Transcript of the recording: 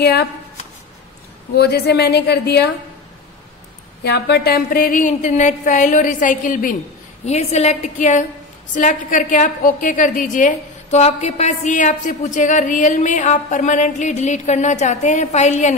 आप वो जैसे मैंने कर दिया, यहाँ पर temporary internet file और रिसाइकिल बिन ये सिलेक्ट किया। सिलेक्ट करके आप ओके कर दीजिए। तो आपके पास ये आपसे पूछेगा रियल में आप परमानेंटली डिलीट करना चाहते हैं फाइल या।